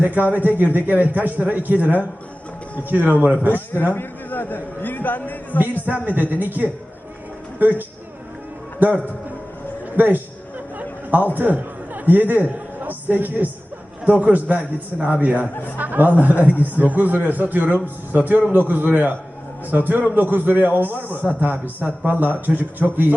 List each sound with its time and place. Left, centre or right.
0.0 s a man's voice: right
3.9 s a man's voice: left
5.8 s a man's voice: right
10.8 s a sound: right
11.3 s a man's voice: right